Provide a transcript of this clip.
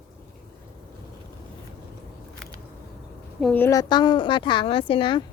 อย่างนี้เราต้องมาถางแล้วสินะ